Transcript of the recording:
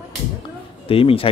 Tí mình xay.